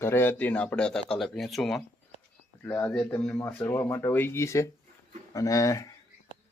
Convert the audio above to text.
ઘરે હતી ને આપણે હતા કાલે ભેંસુમાં, એટલે આજે તેમની માં સરવા માટે વહી ગઈ છે. અને.